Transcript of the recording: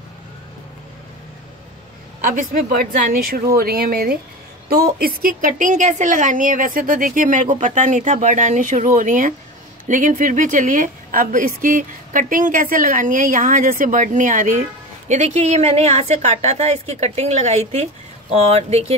अब इसमें बर्ड्स आनी शुरू हो रही हैं मेरी। तो इसकी कटिंग कैसे लगानी है, वैसे तो देखिए मेरे को पता नहीं था बर्ड आनी शुरू हो रही हैं, लेकिन फिर भी चलिए अब इसकी कटिंग कैसे लगानी है। यहाँ जैसे बर्ड नहीं आ रही, ये देखिए ये मैंने यहाँ से काटा था, इसकी कटिंग लगाई थी और देखिए।